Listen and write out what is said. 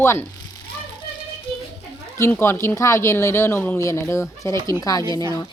อ้วน กินก่อนกินข้าวเย็นเลยเด้อนมโรงเรียนนะเด้อ จะได้กินข้าวเย็นน้อยๆ